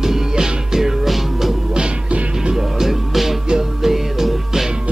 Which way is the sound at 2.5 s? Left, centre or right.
Centre.